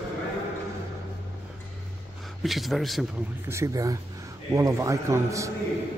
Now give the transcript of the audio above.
Which is very simple. You can see the wall of icons.